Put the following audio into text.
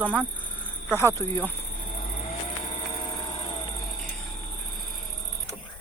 Zaman rahat uyuyorum.